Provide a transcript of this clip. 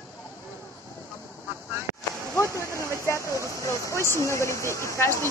Вот у оперного театра уже собралось очень много людей, и каждый